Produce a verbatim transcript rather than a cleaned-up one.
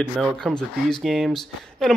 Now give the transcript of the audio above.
Didn't know it comes with these games and a